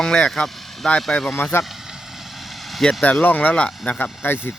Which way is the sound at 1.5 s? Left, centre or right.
Left.